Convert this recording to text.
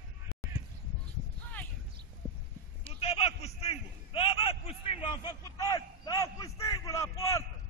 Du-te, bă, cu stângul! Da, bă, cu stângul, am făcut azi! Dau cu stângul la poartă!